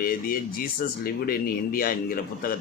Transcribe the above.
எழுதிய Jesus lived in India என்கிற புத்தகத்தை.